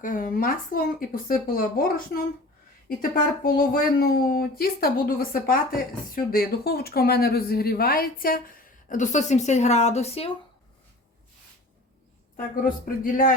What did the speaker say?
Маслом і посипала борошном. І тепер половину тіста буду висипати сюди. Духовочка у мене розігрівається до 170 градусів. Так, розподіляю.